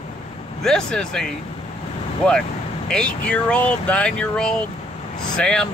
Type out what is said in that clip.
This is a, what, 8-year-old, 9-year-old Sam.